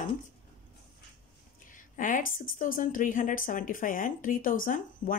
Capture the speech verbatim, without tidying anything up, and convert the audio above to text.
Add six thousand three hundred seventy-five and three thousand one.